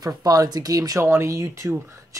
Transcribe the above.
For Fun. It's a game show on a YouTube